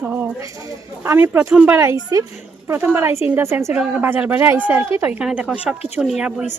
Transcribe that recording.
তো আমি প্রথমবার আইছি in the sense বাজার বাজারে আইছি আর কি। তো এখানে দেখো সব কিছু নিয়ে বইছে।